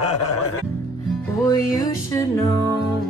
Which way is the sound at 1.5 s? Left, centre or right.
Centre.